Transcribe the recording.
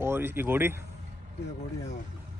और ये घोड़ी? ये घोड़ी हाँ।